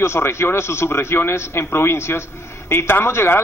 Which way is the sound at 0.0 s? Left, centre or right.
Left.